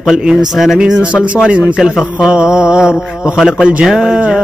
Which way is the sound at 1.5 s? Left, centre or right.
Centre.